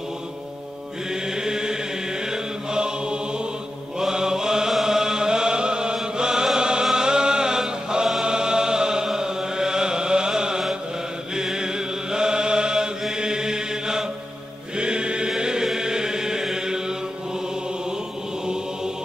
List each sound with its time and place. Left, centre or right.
1.3 s chant: right
2.3 s mantra: right
4.8 s chant: centre
13.2 s mantra: right
14.8 s chant: right